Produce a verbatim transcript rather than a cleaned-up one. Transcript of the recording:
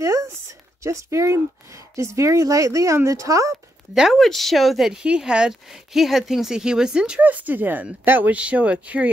This, just very, just very lightly on the top. That would show that he had, he had things that he was interested in. That would show a curiosity.